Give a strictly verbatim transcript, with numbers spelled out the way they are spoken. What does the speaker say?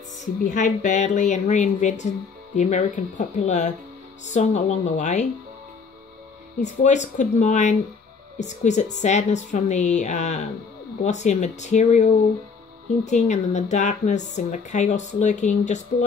He behaved badly and reinvented the American popular song along the way. His voice could mine exquisite sadness from the uh, glossier material, hinting, and then the darkness and the chaos lurking just below.